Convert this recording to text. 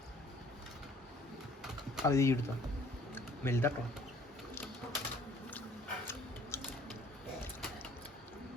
പകുതി എടുത്തോ, വലുതാട്ടോ.